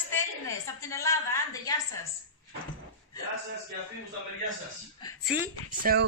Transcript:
Έλληνες από την Ελλάδα, άντε, γεια σας. Γεια σας και αυτοί μου στα μεριά σας. See? So.